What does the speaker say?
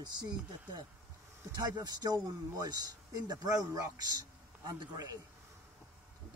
See that the type of stone was in the brown rocks and the grey.